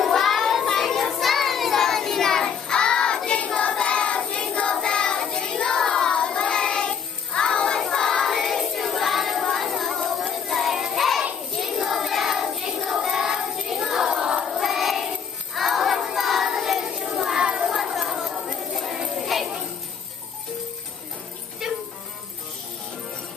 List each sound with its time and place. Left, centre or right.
0.1 s child singing: centre
8.3 s music: centre
11.5 s child singing: centre
15.5 s music: centre
17.0 s child singing: centre
17.6 s chatter: centre
19.1 s jingle bell: centre
21.6 s music: centre